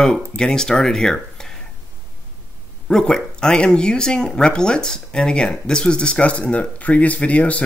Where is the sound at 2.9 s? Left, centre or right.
Centre.